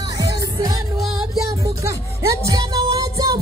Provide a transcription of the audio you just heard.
Enzira niwabyambuka, emishana.